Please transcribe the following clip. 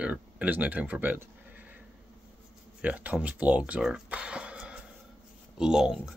It is now time for bed. Yeah, Tom's vlogs are long.